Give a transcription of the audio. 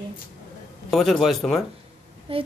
কত বছর বয়স তোমার? এই।